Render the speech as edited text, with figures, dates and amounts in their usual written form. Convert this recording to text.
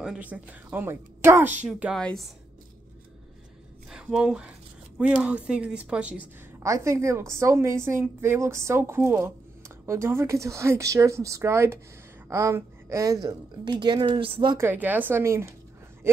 Understand. Oh my gosh, you guys. Well, we all think of these plushies. I think they look so amazing. They look so cool. Well, don't forget to like, share, subscribe. And beginner's luck, I guess. I mean,